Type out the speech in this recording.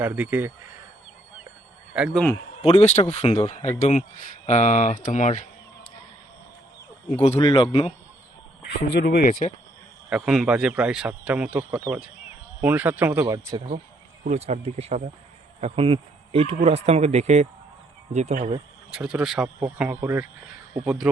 চারদিকে একদম পরিবেশটা খুব সুন্দর, একদম তোমার গোধূলি লগ্ন, সূর্য ডুবে গেছে। এখন বাজে প্রায় 7টা মতো, কটা বাজে, 6:45 মতো বাজছে। দেখো পুরো চারদিকে সাদা। এখন এইটুকু রাস্তা আমাকে দেখে যেতে হবে। ছোটো ছোটো সাপ পোকামাকড়ের উপদ্রব।